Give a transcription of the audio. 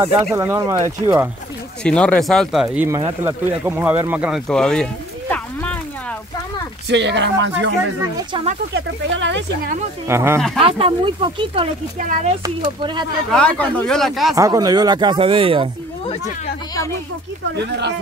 La casa la norma de Chiva, si no resalta, imagínate la tuya cómo va a ver más grande todavía. Tamaño. Sí, es gran mansión. El chamaco que atropelló a la Bessie en el amor, Ajá. Hasta muy poquito le quité a la Bessie, dijo, por esa atropelló. Ah, cuando vio la casa. Ah, cuando vio la casa de ella. Hasta muy poquito le quité.